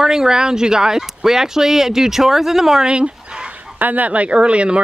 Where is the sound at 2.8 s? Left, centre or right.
Right.